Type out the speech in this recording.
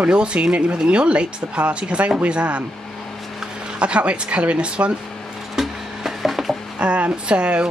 Probably all seen it and you think you're late to the party, because I always am. I can't wait to colour in this one. So